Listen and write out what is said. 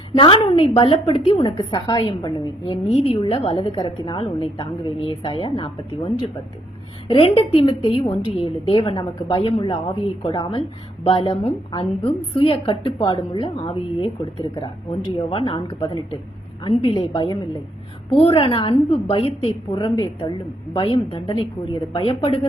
நான் உன்னை பலப்படுத்தி உனக்கு சகாயம் பண்ணுவேன், என் நீதியுள்ள வலது கரத்தினால் உன்னை தாங்குவேன். ஏசாயா 41:10. 2 தீமோத்தேயு 1:7. தேவன் நமக்கு பயமுள்ள ஆவியை கொடாமல் பலமும் அன்பும் சுய கட்டுப்பாடும் உள்ள ஆவியையே கொடுத்திருக்கிறார். 1 யோவான் 4:18. அன்பிலே பயம் இல்லை. பூரண அன்பு பயத்தை புறம்பே தள்ளும். பயம் தண்டனைக்குரியது. பயப்படுகிற